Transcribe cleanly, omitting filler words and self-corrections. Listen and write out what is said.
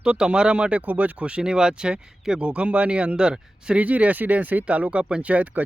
તો તમારા માટે ખૂબ જ ખુશીની વાત છે કે ઘોઘંબાની અંદર શ્રીજી રેસિડેન્સી તાલુકા પંચાયત.